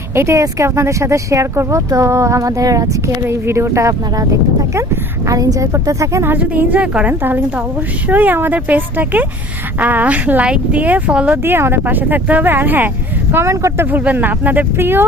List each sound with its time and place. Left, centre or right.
0.1 s speech: right
3.2 s speech: right
5.4 s speech: right
6.4 s a woman's voice: right
7.1 s speech: right
11.4 s speech: right
13.3 s speech: right
14.0 s speech: right